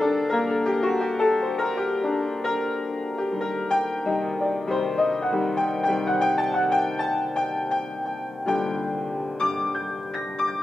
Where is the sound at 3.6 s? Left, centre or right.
Centre.